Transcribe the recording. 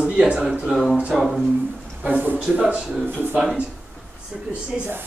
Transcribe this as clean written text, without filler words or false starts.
Rozwijać, ale którą chciałabym Państwu odczytać, przedstawić. C'est que César.